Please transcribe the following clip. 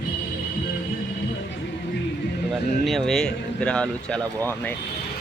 ఇవన్నీ అవే విగ్రహాలు చాలా బాగున్నాయి.